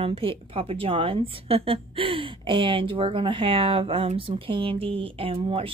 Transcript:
Papa John's. And we're going to have some candy and watch.